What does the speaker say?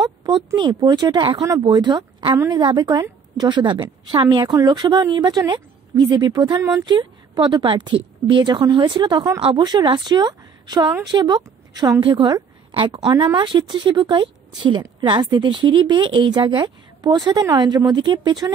পত্নী পরিচয়টা এখনো বৈধ, এমনই দাবি করেন যশোদাবেন। স্বামী এখন লোকসভা নির্বাচনে বিজেপির প্রধানমন্ত্রীর পদপ্রার্থী। বিয়ে যখন হয়েছিল তখন অবশ্য রাষ্ট্রীয় স্বয়ংসেবক সংঘেঘর এক অনামা স্বেচ্ছাসেবিকাই ছিলেন। রাজনীতির সিঁড়ি বেয়ে এই জায়গায় পৌঁছাতে নরেন্দ্র মোদীকে পেছনে।